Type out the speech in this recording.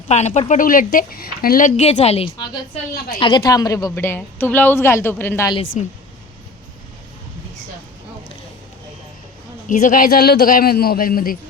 पानं पटपट उलटते आणि लगेच आले. अगं चल ना बाई. अगं थांब रे बबड्या, तू ब्लाऊज घाल तोपर्यंत आलेस मी. हिचं काय चाललं होतं काय माहित मोबाईलमध्ये.